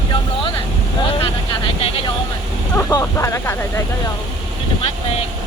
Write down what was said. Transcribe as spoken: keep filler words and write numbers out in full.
ยอมร้อนอ่ะร้อนขาดอากาศหายใจก็ยอมอ่ะ โอ้โหขาดอากาศหายใจก็ยอม คือจะมัดแรง